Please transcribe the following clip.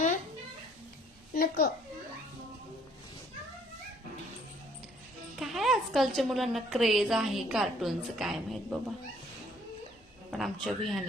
नको. काय आजकालच्या मुलांना क्रेज आहे कार्टूनचं, काय माहित बाबा. पण आमच्या विहान.